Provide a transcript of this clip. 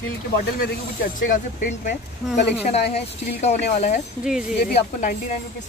Steel के bottle में देखिए कुछ अच्छे खासे प्रिंट में कलेक्शन आए हैं, स्टील का होने वाला है। जी। ये भी आपको 99 रुपीज।